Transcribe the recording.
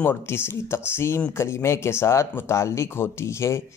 और तीसरी तक़सीम कलीमे के साथ मुताल्लिक़ होती है।